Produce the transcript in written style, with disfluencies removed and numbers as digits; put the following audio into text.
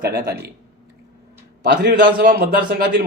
करण्यात आली. पाथरी विधानसभा मतदारसंघातील.